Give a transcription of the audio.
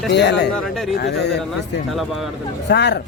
అంటే రీతు చౌదరి అన్న చాలా బాగా ఆడుతున్నారు. సార్.